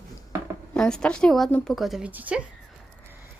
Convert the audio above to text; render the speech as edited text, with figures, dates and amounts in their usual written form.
Mamy strasznie ładną pogodę, widzicie?